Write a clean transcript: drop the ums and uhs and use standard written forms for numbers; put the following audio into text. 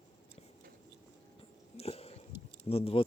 На